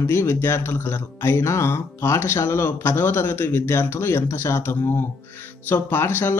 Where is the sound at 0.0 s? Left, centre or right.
Left.